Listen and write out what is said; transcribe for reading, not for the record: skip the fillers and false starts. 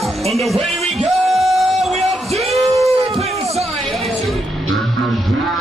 And away we go! We are deep inside.